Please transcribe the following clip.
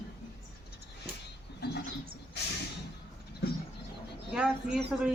Gas ही सगळी.